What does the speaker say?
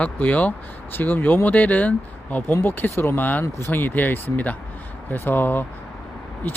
같고요. 지금 요 모델은 본보켓으로만 구성이 되어 있습니다. 그래서.